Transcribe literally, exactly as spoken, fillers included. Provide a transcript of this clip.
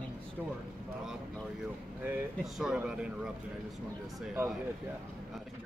In the store. Rob, how are you? Hey. Sorry about interrupting. I just wanted to say hi. Oh, good, yeah. Uh,